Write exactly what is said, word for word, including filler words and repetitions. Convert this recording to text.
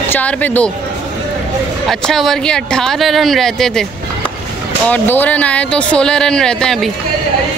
चार पे दो। अच्छा ओवर के अट्ठारह रन रहते थे और दो रन आए तो सोलह रन रहते हैं अभी।